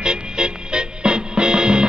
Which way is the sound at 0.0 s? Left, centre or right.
Right.